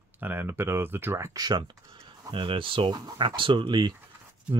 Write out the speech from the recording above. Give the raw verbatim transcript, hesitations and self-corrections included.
And then a bit of the direction. And it is so absolutely.